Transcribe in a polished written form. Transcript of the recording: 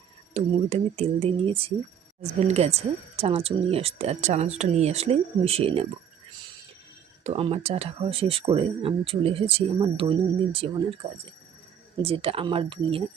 তো মুড়িতে আমি তেল দিয়ে নিয়েছি। হাজব্যান্ড গেছে চানাচুর নিয়ে আসতে, আর চানাচুরটা নিয়ে আসলেই মিশিয়ে নেব। তো আমার চাটা খাওয়া শেষ করে আমি চলে এসেছি আমার দৈনন্দিন জীবনের কাজে, যেটা আমার দুনিয়া।